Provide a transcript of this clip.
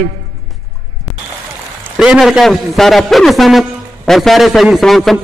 Trainer का सारा पुण्य सहमत और सारे सही सामान।